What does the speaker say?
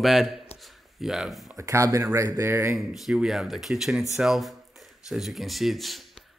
Bed. You have a cabinet right there, and here we have the kitchen itself. So as you can see, it's